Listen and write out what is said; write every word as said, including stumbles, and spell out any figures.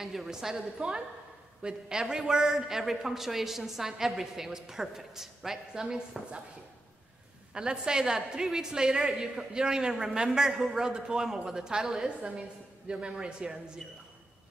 And you recited the poem with every word, every punctuation sign, everything was perfect, right? So that means it's up here. And let's say that three weeks later, you, you don't even remember who wrote the poem or what the title is. That means your memory is here on zero.